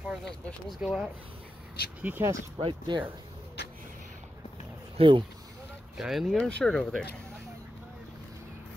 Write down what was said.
Far those bushels go out? He cast right there. Who? Guy in the orange shirt over there.